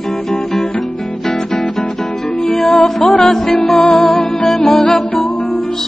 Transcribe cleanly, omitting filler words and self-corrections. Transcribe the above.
Μια φορά θυμάμαι μ' αγαπούσες.